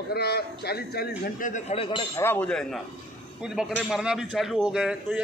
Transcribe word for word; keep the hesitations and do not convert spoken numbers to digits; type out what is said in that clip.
बकरा चालीस चालीस घंटे से खड़े खड़े खराब हो जाएगा। कुछ बकरे मरना भी चालू हो गए तो ये।